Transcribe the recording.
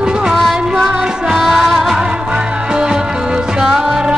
Hai masa putus.